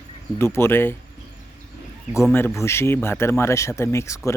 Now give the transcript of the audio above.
দুপুরে গমের ভুসি ভাতের মারের সাথে মিক্স করে।